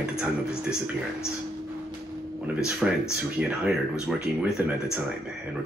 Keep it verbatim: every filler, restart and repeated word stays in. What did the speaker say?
At the time of his disappearance. One of his friends who he had hired was working with him at the time and.